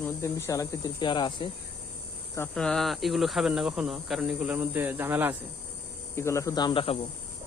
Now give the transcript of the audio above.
মধ্যে বিশাল আকৃতির পেয়ারা আছে। তো আপনারা এগুলো খাবেন না কখনো, কারণ এগুলোর মধ্যে ঝামেলা আছে। এগুলো শুধু আমরা খাবো।